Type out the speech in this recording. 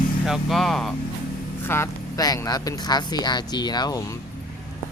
แล้วก็ คลัตช์แต่งนะเป็นคลัตช์ CRG นะครับผม